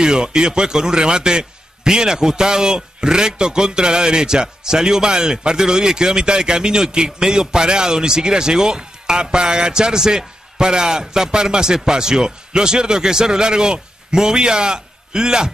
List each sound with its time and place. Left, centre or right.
0.0 s a man's voice: centre